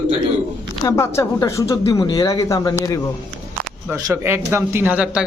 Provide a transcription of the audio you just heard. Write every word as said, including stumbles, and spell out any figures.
টাকা হইব। হ্যাঁ, বাচ্চা ফুটার সুযোগ দিমুনি, এর আগে তো আমরা নিয়ে নিব। দর্শক, একদম তিন হাজার টাকা।